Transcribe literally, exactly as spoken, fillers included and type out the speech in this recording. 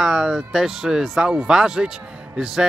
Też zauważyć, że